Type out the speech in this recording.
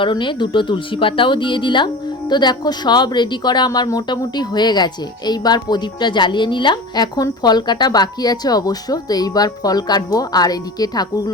চরণে দুটো তুলসী পাতাও দিয়ে দিলাম। তো দেখো সব রেডি করা আমার মোটামুটি হয়ে গেছে। এইবার প্রদীপটা জ্বালিয়ে নিলাম। এখন ফল কাটা বাকি আছে অবশ্য, তো এইবার ফল কাটবো। আর এদিকে ঠাকুরগুলো।